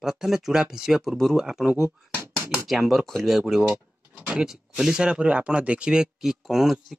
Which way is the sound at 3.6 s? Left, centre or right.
Right.